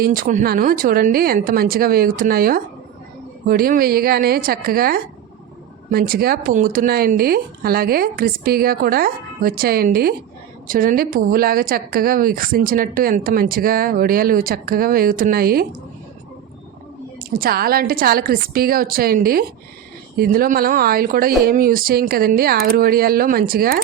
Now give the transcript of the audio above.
వేయించుకుంటున్నాను. చూడండి ఎంత మంచిగా వేగుతున్నాయో. వడియం వేయగానే చక్కగా మంచిగా పొంగుతున్నాయండి. అలాగే క్రిస్పీగా కూడా వచ్చాయండి. చూడండి, పువ్వులాగా చక్కగా వికసించినట్టు ఎంత మంచిగా వడియాలు చక్కగా వేగుతున్నాయి. చాలా అంటే చాలా క్రిస్పీగా వచ్చాయండి. ఇందులో మనం ఆయిల్ కూడా ఏమి యూజ్ చేయం కదండి. ఆవిరి వడియాల్లో మంచిగా.